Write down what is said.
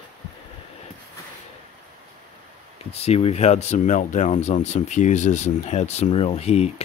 You can see we've had some meltdowns on some fuses and had some real heat.